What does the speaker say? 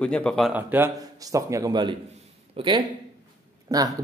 Berikutnya bakal ada stoknya kembali. Oke. Nah,